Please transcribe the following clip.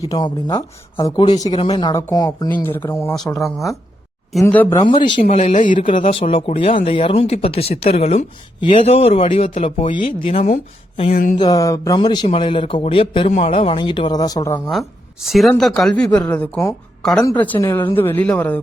அப்படின்னா அது கூடிய சீக்கிரமே நடக்கும் அப்படின்னு இங்கே இருக்கிறவங்களாம் சொல்கிறாங்க. இந்த பிரம்மரிஷி மலையில் இருக்கிறதா சொல்லக்கூடிய அந்த 210 சித்தர்களும் ஏதோ ஒரு வடிவத்தில் போய் தினமும் இந்த பிரம்மரிஷி மலையில் இருக்கக்கூடிய பெருமாளை வணங்கிட்டு வரதா சொல்கிறாங்க. சிறந்த கல்வி பெறுறதுக்கும் கடன் பிரச்சனையிலிருந்து வெளியில் வர்றதுக்கும்.